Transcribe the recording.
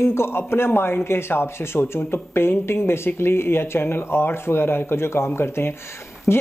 को अपने माइंड के हिसाब से सोचूं तो पेंटिंग बेसिकली या चैनल आर्ट्स वगैरह का जो काम करते हैं, ये।